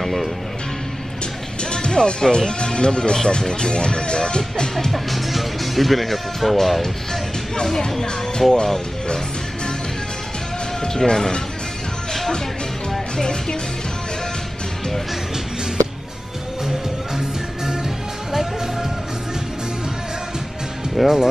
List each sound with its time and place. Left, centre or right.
0.0 s speech: centre
1.6 s music: left
2.3 s speech: left
4.9 s speech: centre
8.0 s speech: centre
10.8 s speech: left
13.2 s speech: left
18.3 s music: centre
21.0 s speech: centre